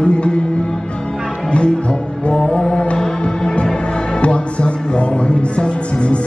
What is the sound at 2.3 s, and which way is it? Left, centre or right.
Music, left.